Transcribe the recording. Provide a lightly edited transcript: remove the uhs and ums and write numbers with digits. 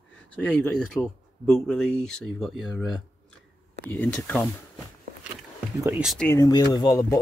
So yeah, you've got your little boot release, so you've got your intercom, you've got your steering wheel with all the buttons.